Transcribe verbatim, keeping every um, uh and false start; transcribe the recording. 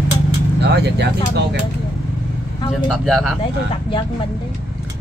Đó, giật giật cái cô kìa. Không đi. Tập vợt hả? Để tôi tập vợt mình đi.